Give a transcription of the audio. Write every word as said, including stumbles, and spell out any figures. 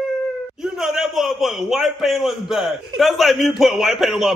You know that boy put white paint on his back. That's like me putting white paint on my